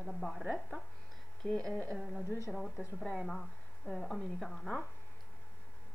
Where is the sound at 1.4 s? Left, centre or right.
Left.